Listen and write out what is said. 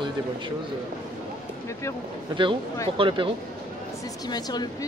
Des bonnes choses. Le Pérou. Le Pérou? Ouais. Pourquoi le Pérou? C'est ce qui m'attire le plus.